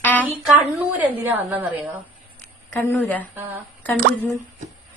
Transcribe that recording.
ഈ കണ്ണൂർ എന്തിനാ വന്നെന്നറിയോ? കണ്ണൂരാ? കണ്ണൂരിന്ന്.